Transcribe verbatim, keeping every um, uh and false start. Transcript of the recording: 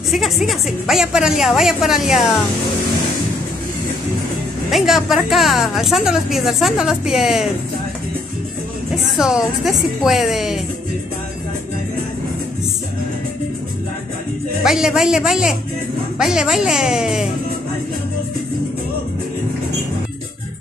Siga, siga, siga. Vaya para allá, vaya para allá. Venga para acá, alzando los pies, alzando los pies. Eso, usted sí puede. Baile, baile, baile. Baile, baile.